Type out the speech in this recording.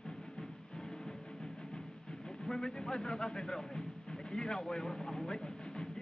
ʻUa pohe mai te paʻi terā taʻata i terā vāhi. E tei rā ʻoe e ora faʻahou ai.